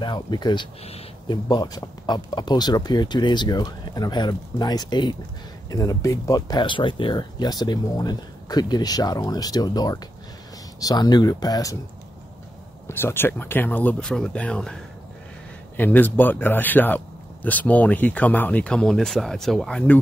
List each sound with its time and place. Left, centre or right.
0.0 s speech: centre
12.8 s speech: centre